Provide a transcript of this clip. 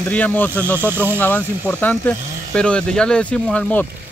Tendríamos nosotros un avance importante, pero desde ya le decimos al MOP,